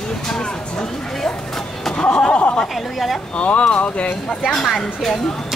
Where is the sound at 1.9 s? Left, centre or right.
Left.